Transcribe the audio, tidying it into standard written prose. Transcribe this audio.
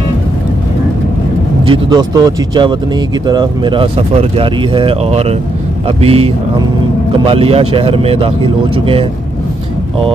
जी तो दोस्तों, चीचावतनी की तरफ मेरा सफ़र जारी है और अभी हम कमालिया शहर में दाखिल हो चुके हैं। और।